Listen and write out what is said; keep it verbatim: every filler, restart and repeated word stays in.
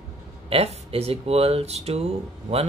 F is equals to one.